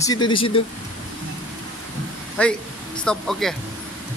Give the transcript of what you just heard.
Situ, di situ. Hei, stop, oke.